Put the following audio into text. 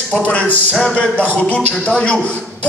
Поперед себе на ходу читаю.